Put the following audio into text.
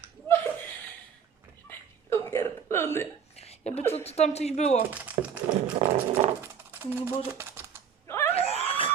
Pierdolony. Jakby to tam coś było. No Boże.